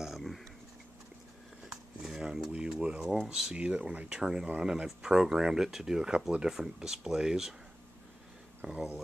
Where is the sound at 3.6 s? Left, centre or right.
Right.